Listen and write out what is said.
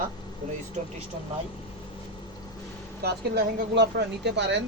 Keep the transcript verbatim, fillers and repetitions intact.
কোনো স্টোন টিস্টোন নাই। তো আজকের লেহেঙ্গাগুলো আপনারা নিতে পারেন।